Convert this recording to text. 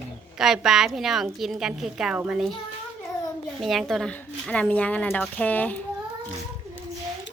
ก้อยปลาพี่น้องกินกันคือเก่ามานี่ มีหยังตัวนะอันนั้นมีหยังอันนั้นดอกแค.